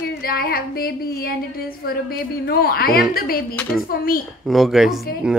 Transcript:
I have baby and it is for a baby. No, I am the baby. It is for me. No guys, Okay.